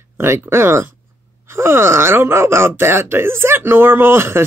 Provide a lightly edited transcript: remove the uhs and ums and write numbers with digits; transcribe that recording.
Like, I don't know about that. Is that normal?